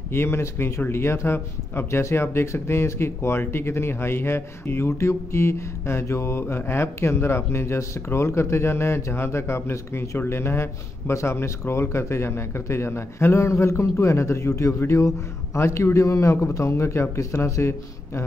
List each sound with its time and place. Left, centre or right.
0.1 s a man's voice: left